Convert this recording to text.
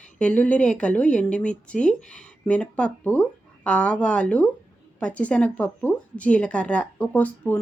ఎల్లుల్లి రేకలు, ఎండుమిర్చి, మినపప్పు, ఆవాలు, పచ్చిశనగపప్పు, జీలకర్ర ఒక్కో స్పూన్.